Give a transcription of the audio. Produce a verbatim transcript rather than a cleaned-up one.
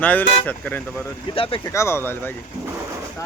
नाही शेतकऱ्यांचा बरोबर. किती अपेक्षा, काय भाव झाले पाहिजे?